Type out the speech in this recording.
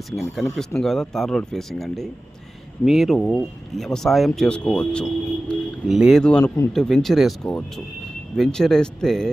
Facing అండి, కనిపిస్తుంది కదా, tar road facing అండి. మీరు వ్యవసాయం చేసుకోవచ్చు, లేదు అనుకుంటే వెంచర్ వేసుకోవచ్చు. వెంచర్ వేస్తే.